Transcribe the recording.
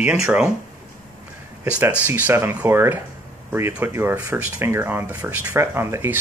The intro, it's that C7 chord where you put your first finger on the first fret on the A